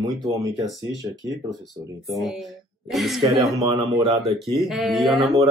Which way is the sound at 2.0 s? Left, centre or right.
Centre.